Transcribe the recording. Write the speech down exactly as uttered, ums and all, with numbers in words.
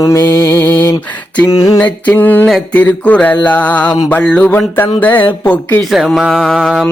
சின்ன சின்ன திருக்குறளாம் வள்ளுவன் தந்த பொக்கிஷமாம்.